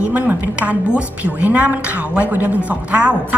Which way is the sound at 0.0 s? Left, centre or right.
Right.